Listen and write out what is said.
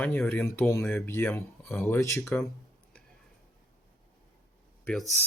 Орієнтовний об'єм глечика.